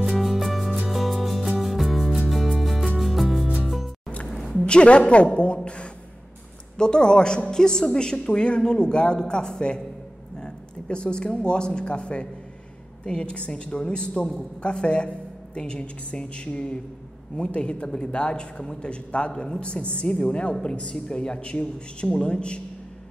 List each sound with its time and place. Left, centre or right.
0.2 s music: centre
4.3 s a sound: centre
4.6 s a woman's voice: left
6.8 s a woman's voice: left